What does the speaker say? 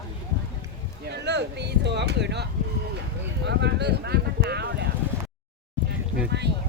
เลิกตี 2 เลยเนาะ เลิกมามันหนาวแล้ว